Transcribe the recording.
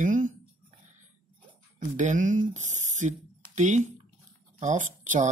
Density of charge.